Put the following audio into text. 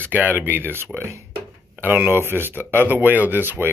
It's got to be this way. I don't know if it's the other way or this way.